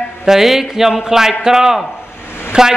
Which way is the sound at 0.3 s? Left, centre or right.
Centre.